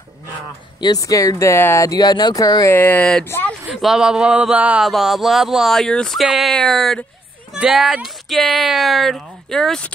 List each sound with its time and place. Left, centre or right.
0.9 s speech: left
1.8 s speech: left
2.3 s speech: left
2.7 s speech: left
3.0 s speech: centre
3.6 s speech: centre
4.0 s a sound: centre
4.8 s speech: centre
6.1 s speech: centre
7.5 s a sound: centre
8.4 s speech: centre